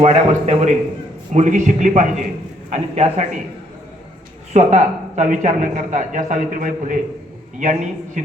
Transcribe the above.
वाड्या वस्त्यावरील मुलगी शिकली पाहिजे आणि त्यासाठी स्वतःचा विचार न करता ज्या सावित्रीबाई फुले यांनी.